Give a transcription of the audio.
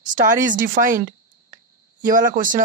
Star is defined, ये वाला question.